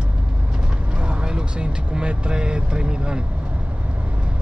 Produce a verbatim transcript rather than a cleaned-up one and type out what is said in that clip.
Aveai loc să intri cu metre trei mii de ani.